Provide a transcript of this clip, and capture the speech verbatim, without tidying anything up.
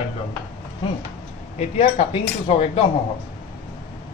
একদম। এতিয়া কাটিংটো চাওক, একদম সহজ।